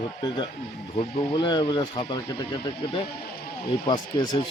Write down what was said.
ধরবো বলে এবারে সাঁতার কেটে কেটে কেটে এই পাশকে এসেছিল।